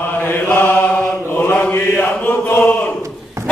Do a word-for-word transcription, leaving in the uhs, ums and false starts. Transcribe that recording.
He lalo langi a mutolu.